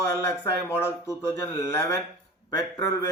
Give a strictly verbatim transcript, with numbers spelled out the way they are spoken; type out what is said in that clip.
L X I model two thousand eleven petrol.